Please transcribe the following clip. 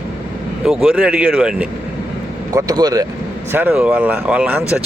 ఓ గొర్రె అడిగాడు వాడిని, కొత్త గొర్రె, సార్ వాళ్ళ నాన్న.